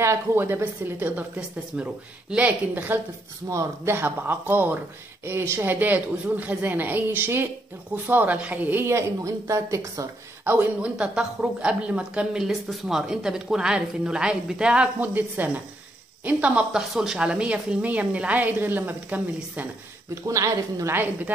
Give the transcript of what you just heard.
هو ده بس اللي تقدر تستثمره. لكن دخلت استثمار ذهب، عقار، شهادات، أذون خزانة، أي شيء، الخسارة الحقيقية إنه أنت تكسر أو إنه أنت تخرج قبل ما تكمل الاستثمار. أنت بتكون عارف إنه العائد بتاعك مدة سنة، أنت ما بتحصلش على 100% من العائد غير لما بتكمل السنة. بتكون عارف إنه العائد بتاعك.